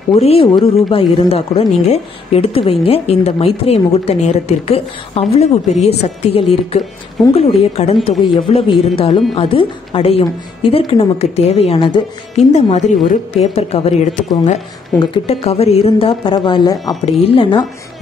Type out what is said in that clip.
ஒரே ஒரு ரூபாய் இருந்தா கூட நீங்க எடுத்து வைங்க. இந்த மைத்ரேய முகூர்த்த நேரத்திற்கு அவ்வளவு பெரிய சக்திகள் இருக்கு. உங்களுடைய கடன் தொகை எவ்வளவு இருந்தாலும் அது அடையும். இதற்கு நமக்கு தேவையானது இந்த மாதிரி ஒரு பேப்பர் கவர் எடுத்துக்கோங்க. உங்ககிட்ட கவர் இருந்தா பரவாயில்ல, அப்படி இல்லைன்னா